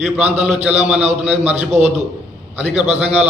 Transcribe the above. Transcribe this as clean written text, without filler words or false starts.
ఈ ప్రాంతంలో చెలామణి అవుతున్నది మర్చిపోవద్దు. అధిక ప్రసంగాలు.